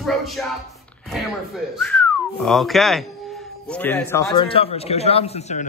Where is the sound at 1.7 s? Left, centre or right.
Centre; by 5.6 s left.